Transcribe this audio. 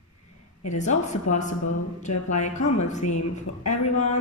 It is also possible to apply a common theme for everyone.